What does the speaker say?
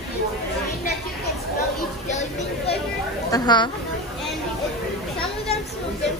That you can smell each jelly bean flavor. And some of them smell good.